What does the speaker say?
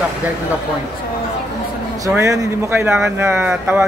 Get to the point. So ngayon, hindi mo kailangan na tawag.